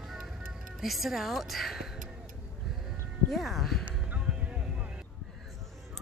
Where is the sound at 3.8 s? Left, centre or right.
Right.